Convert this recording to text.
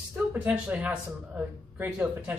Still potentially has a great deal of potential.